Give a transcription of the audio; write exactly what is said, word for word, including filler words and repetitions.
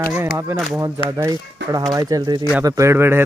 आ गए। यहाँ पे ना बहुत ज़्यादा ही थोड़ा हवाई चल रही थी, यहाँ पे पेड़ वेड़ है।